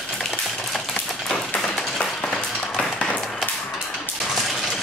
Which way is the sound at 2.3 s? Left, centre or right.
Centre.